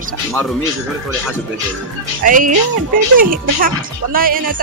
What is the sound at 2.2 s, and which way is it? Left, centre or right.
Speech, right.